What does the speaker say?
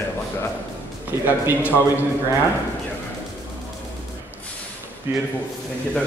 Yeah, like that. Keep that big toe into the ground. Yeah. Beautiful. Then get those